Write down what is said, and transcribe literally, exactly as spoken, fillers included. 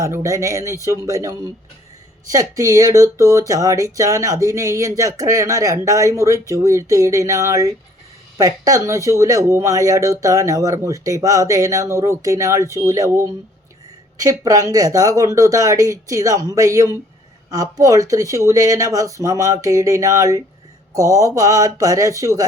ഉടനെ നിശുംഭനും ശക്തിയെടുത്തു ചാടിച്ചാൻ അതിനെയും ചക്രേണ രണ്ടായി മുറിച്ചു വീഴ്ത്തിയിടിനാൾ. പെട്ടെന്നു ശൂലവുമായി അടുത്താൻ അവർ മുഷ്ടിപാതേന നുറുക്കിനാൾ ശൂലവും. ക്ഷിപ്രം ഗദ കൊണ്ടു താടിച്ചിതമ്പയും അപ്പോൾ ത്രിശൂലേന ഭസ്മമാക്കിയിടിനാൾ. കോപാത് പരശു.